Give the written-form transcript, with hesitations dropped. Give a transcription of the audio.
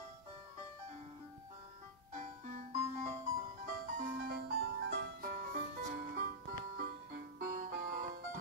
(no speech)